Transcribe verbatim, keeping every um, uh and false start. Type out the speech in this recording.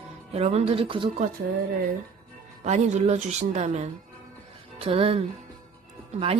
여러분들이 구독과 좋아요를 많이 눌러주신다면 저는 많이